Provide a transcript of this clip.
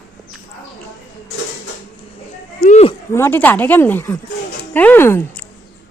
মাটিতে হাঁটে কেমনে? হ্যাঁ।